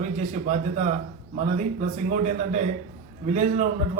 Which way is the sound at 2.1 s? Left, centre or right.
Right.